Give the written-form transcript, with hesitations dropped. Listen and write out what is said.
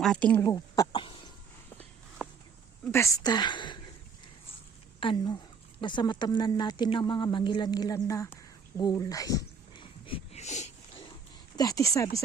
Ating lupa. Basta, ano, basta matamnan natin ng mga mangilan-ngilan na gulay. Dati sabi sa